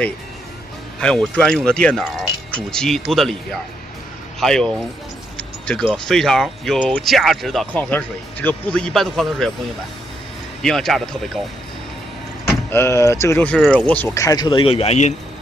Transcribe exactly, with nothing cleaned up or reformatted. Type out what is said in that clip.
还有我专用的电脑、主机都在里边，还有这个非常有价值的矿泉水，这个不是一般的矿泉水，朋友们，营养价值特别高。呃，这个就是我所开车的一个原因。